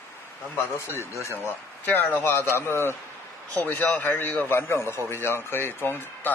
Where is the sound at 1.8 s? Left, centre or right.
Left.